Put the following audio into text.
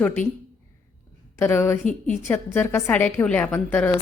छोटी. तर हिच्यात जर का साड्या ठेवल्या आपण तर.